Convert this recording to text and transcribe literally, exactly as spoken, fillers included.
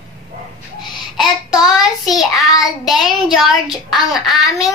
Ito si Alden George, ang aming